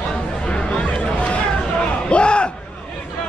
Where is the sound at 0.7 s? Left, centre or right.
Left.